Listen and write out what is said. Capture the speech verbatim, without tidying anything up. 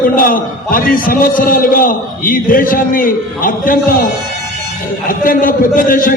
పది సంవత్సరాలుగా ఈ దేశాన్ని అత్యంత అత్యంత పెద్ద దేశం.